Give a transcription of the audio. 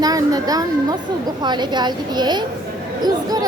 Neden, nasıl bu hale geldi diye ızgara.